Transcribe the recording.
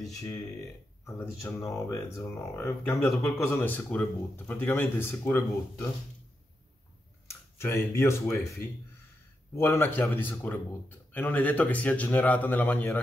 Alla 19.09 è cambiato qualcosa nel Secure Boot. Praticamente il Secure Boot, cioè il BIOS UEFI, vuole una chiave di Secure Boot e non è detto che sia generata nella maniera.